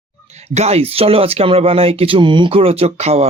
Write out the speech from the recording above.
Guys, চলো আজকে আমরা বানাই কিছু মুখরোচক খাবার।